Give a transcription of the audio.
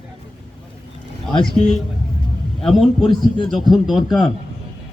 আজকে এমন পরিস্থিতি যখন দরকার।